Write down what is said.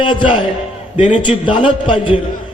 द्यायचं आहे, देण्याची दानत पाहिजे.